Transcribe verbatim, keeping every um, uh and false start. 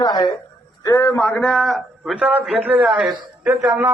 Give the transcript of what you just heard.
आहे, जे मागण्या विचारात घेतलेल्या आहेत ते त्यांना.